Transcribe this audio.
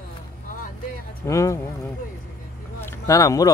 아, 안 돼. 하지 마. 응. 난 안 물어.